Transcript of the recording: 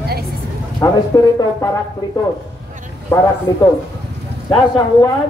Ang Espiritu, Parakletos. Parakletos. Nasa Juan.